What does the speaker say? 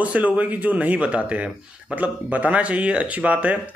बहुत से लोग हैं कि जो नहीं बताते हैं, मतलब बताना चाहिए, अच्छी बात है।